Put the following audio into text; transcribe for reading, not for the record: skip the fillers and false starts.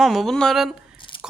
Ama bunların.